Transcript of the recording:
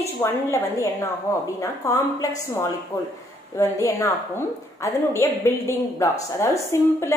1ல வந்து என்ன ஆகும் அப்படின்னா காம்ப்ளெக்ஸ் மாலிகூல் வந்து என்ன ஆகும், அதனுடைய பில்டிங் பிளாக்ஸ், அதாவது சிம்பிளர்.